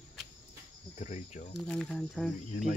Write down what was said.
들어있죠. 금강산 절.